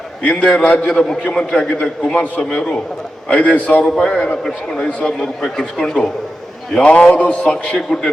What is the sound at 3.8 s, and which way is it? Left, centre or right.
A man's voice, centre.